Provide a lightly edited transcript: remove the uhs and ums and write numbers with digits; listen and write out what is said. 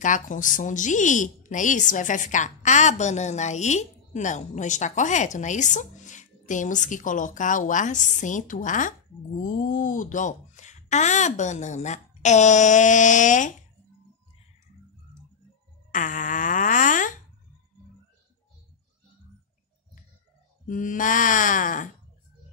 Ficar com som de I, não é isso? Vai ficar a banana aí? Não, não está correto, não é isso? Temos que colocar o acento agudo, ó. A banana é a ma.